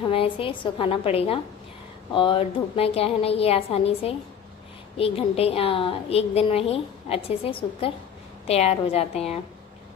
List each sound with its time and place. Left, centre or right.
0.1 s a woman's voice: left